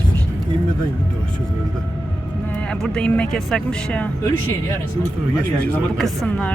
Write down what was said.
İnmeden dolaşacağız herhalde. Burada inmek yasakmış ya. Ölü şehir ya resmen. Öbür tarafa geçmeyeceğiz Bu herhalde. kısımlar.